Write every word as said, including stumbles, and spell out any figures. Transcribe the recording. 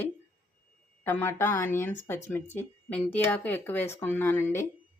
టమాటా, onions, పచ్చిమిర్చి, మెంతి ఆకు ఎక్కువ వేసుకుంటున్నానండి.